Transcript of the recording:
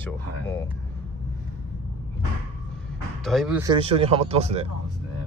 はい。もうだいぶセレシオにはまってますね。そうですね。